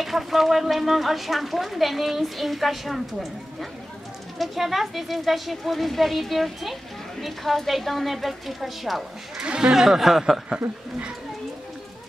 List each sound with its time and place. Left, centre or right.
0.0 s speech: centre
4.4 s speech: centre
9.4 s speech: centre
9.8 s speech: centre